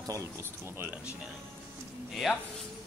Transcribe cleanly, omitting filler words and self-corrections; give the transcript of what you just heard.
12 hos Tronrud Engineering. Ja.